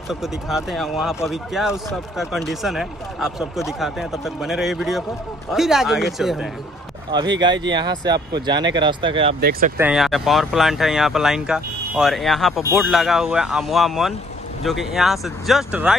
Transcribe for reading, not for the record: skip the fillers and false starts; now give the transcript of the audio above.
सबको दिखाते हैं वहाँ पर अभी क्या उस सब का कंडीशन है, आप सबको दिखाते हैं। तब तक बने रहिए वीडियो पर और फिर आगे चलते हैं। अभी गाइज यहाँ से आपको जाने का रास्ता का आप देख सकते हैं, यहाँ पावर प्लांट है यहाँ पर लाइन का, और यहाँ पर बोर्ड लगा हुआ है अमवा मन, जो कि यहाँ से जस्ट राइट।